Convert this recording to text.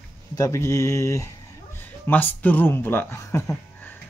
Kita pergi master room pula.